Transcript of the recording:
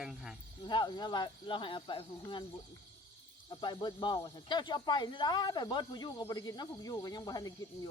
งให้ แล้วเนี่ยว่าเราให้เอาไปงานบุญ เอาไปเบิดบ่ว่าซั่นเจ้าสิเอาไปนี่ได้ไปเบิดผู้อยู่ก็บ่ได้กินนะผู้อยู่ก็ยังบ่ทันได้กินอยู่